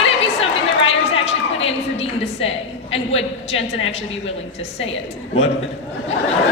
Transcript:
Would it be something the writers actually put in for Dean to say? And would Jensen actually be willing to say it? What?